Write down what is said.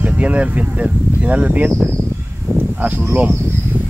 Que tiene del final del vientre a su lomo.